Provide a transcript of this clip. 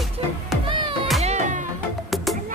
Yeah.